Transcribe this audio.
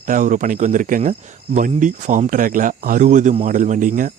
ஒரு பணிக்கு வந்திருக்கேங்க. வண்டி ஃபார்ம் ட்ராக்ல 60 மாடல் வண்டிங்க.